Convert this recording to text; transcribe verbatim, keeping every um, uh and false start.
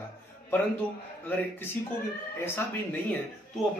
परंतु अगर किसी को भी ऐसा भी नहीं है तो।